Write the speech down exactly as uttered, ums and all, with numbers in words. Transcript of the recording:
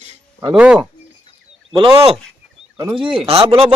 Hello. બોલો. કનુજી. હા, બોલો.